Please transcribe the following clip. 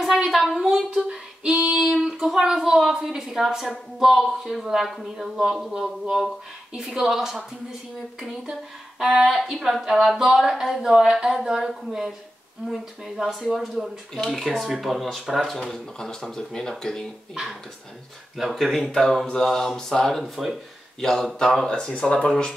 Começa a gritar muito e conforme eu vou ao frigorífico ela percebe logo que eu lhe vou dar comida, logo, logo, logo, e fica logo aos saltinhos assim, meio pequenita. E pronto, ela adora, adora, adora comer. Muito mesmo, ela saiu aos donos. E quer subir para os nossos pratos quando nós estamos a comer, há bocadinho, e uma castanha, há bocadinho estávamos a almoçar, não foi? E ela estava assim a saltar para os meus